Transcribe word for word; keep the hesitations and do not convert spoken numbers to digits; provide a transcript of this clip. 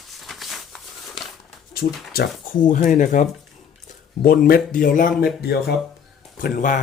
ชุดจับคู่ให้นะครับ บนเม็ดเดียวล่างเม็ดเดียวครับ เพิ่นว่า